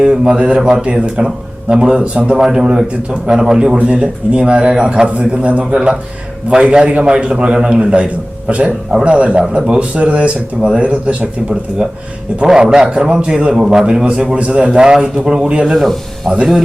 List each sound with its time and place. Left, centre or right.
0.0 s a man's voice: right
5.7 s a man's voice: centre
12.5 s a man's voice: centre
14.3 s speech: right
15.6 s speech: centre
16.3 s a man's voice: centre